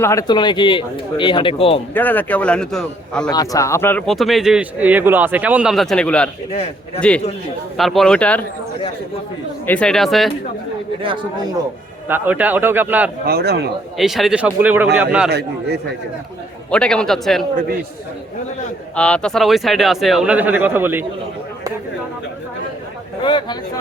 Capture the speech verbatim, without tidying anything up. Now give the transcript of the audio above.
হাটের তুলনায় কি এই হাটে কম? দেখা যাক, কেবল আমি তো আল্লাহ। আচ্ছা, আপনার প্রথমে যে ইয়েগুলো আছে কেমন দাম যাচ্ছেন এগুলার? জি, তারপর ওইটার এই সাইডে আছে এটা একশো পনেরো। তা ওইটা ওটাও কি আপনার? হ্যাঁ, ওটা আমার। এই শাড়িতে সবগুলোই মোটামুটি আপনার? এই সাইডে। ওটা কেমন চাচ্ছেন? ওটা বিশ। আহ, তাছাড়া ওই সাইডে আছে, ওনাদের সাথে কথা বলি।